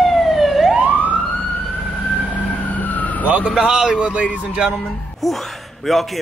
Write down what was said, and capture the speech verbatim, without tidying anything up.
Welcome to Hollywood, ladies and gentlemen. Whew. We all came.